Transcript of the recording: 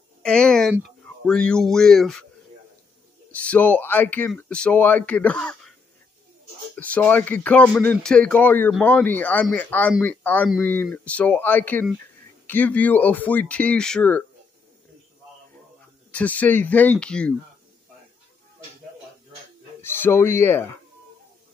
And where you live, so I can come in and take all your money. I mean, so I can give you a free t-shirt to say thank you. So yeah.